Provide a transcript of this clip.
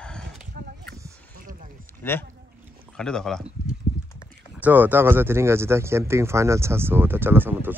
ལེ། ག་འདྲ་འདུག་ཁ་ལག་སོ་ད་ང་ཚོ་དེ་རིང་ག་ཅི་ད་ཀེམ་པིང་ཕའི་ནལ་ཚར་སོང་། ད་ཅ་ལག་ཚང་མ་འདུག་